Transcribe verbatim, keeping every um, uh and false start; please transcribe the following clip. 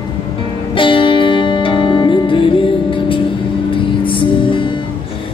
面对面看着彼此。